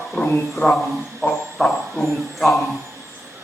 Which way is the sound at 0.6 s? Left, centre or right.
Left.